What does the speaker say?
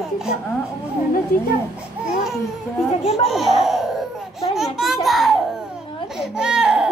Mana cicak? Cicaknya banyak. Banyak cicaknya.